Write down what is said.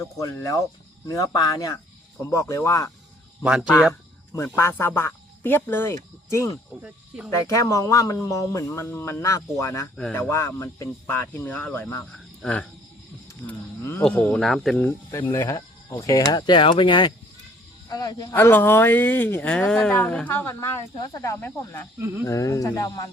ทุกคนแล้วเนื้อปลาเนี่ย ผมบอกเลยว่า หวานเจี๊ยบ เหมือนปลาซาบะเปียบเลย จริง แต่แค่มองว่ามันมองเหมือนมันน่ากลัวนะ แต่ว่ามันเป็นปลาที่เนื้ออร่อยมาก อ่ะ โอ้โห น้ำเต็มเต็มเลยฮะ โอเคฮะ เจ๊เอาเป็นไง อร่อยใช่ไหม อร่อย สะเดาไม่เข้ากันมากเลยเชื้อสะเดาไม่ขมนะ เออ สะเดามัน